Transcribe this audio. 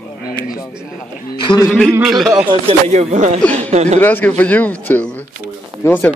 Niklas! Jag ska lägga upp. Det där ska upp på YouTube. Nu måste jag.